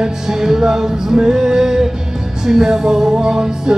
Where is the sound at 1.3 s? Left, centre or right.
Centre.